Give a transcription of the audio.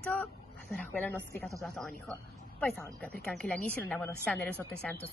Allora, quello è uno sfigato platonico. Poi tag, perché anche gli amici non devono scendere sotto i 100.